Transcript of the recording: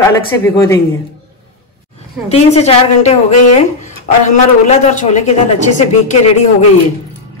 अलग से भिगो देंगे। 3 से 4 घंटे हो गई है और हमारे उड़द और छोले की दाल अच्छे से भीग के रेडी हो गई है।